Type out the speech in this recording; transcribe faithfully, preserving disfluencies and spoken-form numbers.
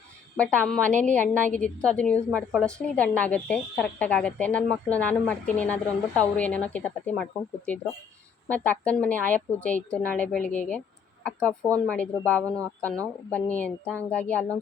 But ಆ ಮನೇಲಿ ಹಣ್ಣಾಗಿದ್ದಿತ್ತು, ಅದನ್ನು ಯೂಸ್ ಮಾಡ್ಕೊಳ್ಳೋಷ್ಟ್ರಲ್ಲಿ ಇದು ಹಣ್ಣಾಗುತ್ತೆ, ಕರೆಕ್ಟಾಗಿ ಆಗುತ್ತೆ. ನನ್ನ ಮಕ್ಕಳು ನಾನು ಮಾಡ್ತೀನಿ ಏನಾದರೂ ಅಂದ್ಬಿಟ್ಟು ಅವರು ಏನೇನೋ ಕಿತಾಪತಿ ಮಾಡ್ಕೊಂಡು ಕೂತಿದ್ರು. ಮತ್ತು ಅಕ್ಕನ ಮನೆ ಆಯಾ ಪೂಜೆ ಇತ್ತು ನಾಳೆ ಬೆಳಗ್ಗೆಗೆ. ಅಕ್ಕ ಫೋನ್ ಮಾಡಿದರು, ಭಾವನೂ ಅಕ್ಕನೂ ಬನ್ನಿ ಅಂತ. ಹಂಗಾಗಿ ಅಲ್ಲೊಂದು.